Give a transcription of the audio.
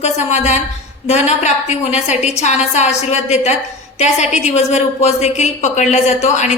समाधान, धनप्राप्ती होण्यासाठी छान असा आशीर्वाद देतात. त्यासाठी दिवसभर उपवास देखील पकडला जातो आणि.